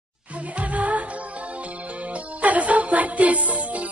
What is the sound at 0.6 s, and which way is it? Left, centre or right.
Music, right.